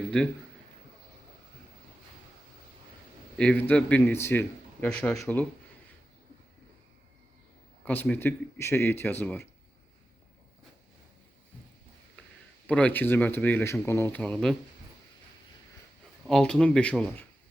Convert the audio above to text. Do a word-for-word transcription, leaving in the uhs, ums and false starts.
Evdir. Evdə bir neçə il yaşayış olub. Kosmetik işə ehtiyacı var. Bura ikinci mərtəbədə yerləşən qonaq otağıdır. Altının beşi olar.